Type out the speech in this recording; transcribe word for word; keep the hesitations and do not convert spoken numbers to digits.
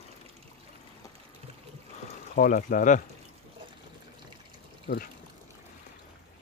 Holatlari bir.